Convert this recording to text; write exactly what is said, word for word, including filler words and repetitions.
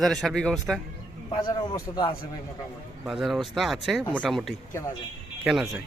বাজারের সার্বিক অবস্থা? বাজারের অবস্থা তো আছে ভাই মোটামুটি। বাজার অবস্থা আছে মোটামুটি। কেনা যায়। কেনা যায়।